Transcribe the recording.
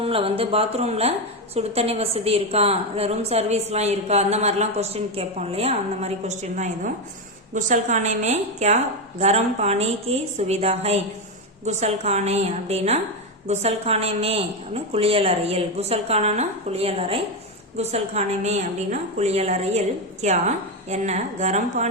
ரூமில் வந்து பாத்ரூமில் சுடு தண்ணி வசதி இருக்கா, இல்லை ரூம் சர்வீஸ்லாம் இருக்கா, அந்த மாதிரிலாம் கொஸ்டின் கேட்போம் இல்லையா? அந்த மாதிரி கொஸ்டின் தான் இதுவும். குசல்கானே மே கியா கரம் பானி கி சுவிதா ஹை. குசல்கானே அப்படின்னா குசல்கானே மே அப்படின்னு குளியலறையில், குசல்கானா குளியலறை, குசல்கானே மே அப்படின்னா குளியலறையில், கியா என்ன, கரம் பானி.